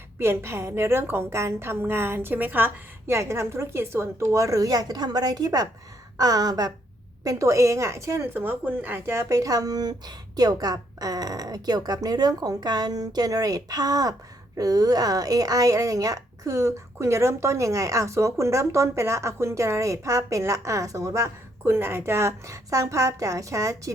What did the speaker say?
เปลี่ยนแผนในเรื่องของการทำงานใช่ไหมคะ อยากจะทำธุรกิจส่วนตัวหรืออยากจะทำอะไรที่แบบ แบบเป็นตัวเองอะ่ะ เช่น สมมติว่าคุณอาจจะไปทำเกี่ยวกับในเรื่องของการ generate ภาพ หรือAI อะไรอย่างเงี้ย คือคุณจะเริ่มต้นยังไงอ่ะสมมติว่าคุณเริ่มต้นไปแล้วอ่ะคุณ generate ภาพเป็นละอ่ะสมมติว่าคุณอาจจะสร้างภาพจาก Chat